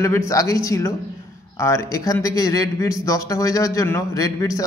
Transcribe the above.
Bits আগেই ছিল, আর এখান থেকে রেড বিটস 10টা হয়ে যাওয়ার জন্য রেড বিটস।